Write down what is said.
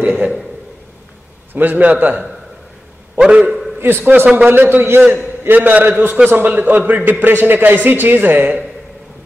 हैं, समझ में आता है। और इसको संभाले तो ये नाराज, उसको संभाले, और फिर डिप्रेशन एक ऐसी चीज है।